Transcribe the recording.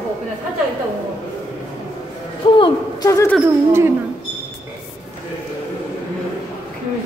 그냥 살짝 일단 오. 봐봐, 자자자자 움직인다.